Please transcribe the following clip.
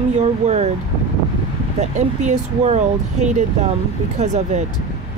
Your word. The impious world hated them because of it.